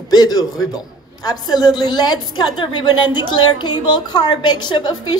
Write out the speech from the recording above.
De ruban. Absolutely. Let's cut the ribbon and declare Cable Car Bakeshop officially.